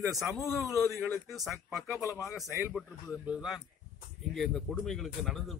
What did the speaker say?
இந்த சமூக விரோதிகளுக்கு பக்கபலமாக செயல்பட்டிருப்பது என்பதுதான் இங்கே இந்த கொடுமைகளுக்கு நடந்து.